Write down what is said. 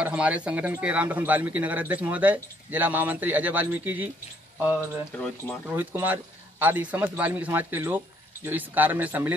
और हमारे संगठन के राम लखन वाल्मीकि नगर अध्यक्ष महोदय, जिला महामंत्री अजय वाल्मीकि जी और रोहित कुमार आदि समस्त वाल्मीकि समाज के लोग जो इस कार्य में सम्मिलित।